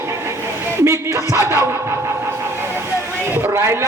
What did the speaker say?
मी कसा जाऊ? राहिला.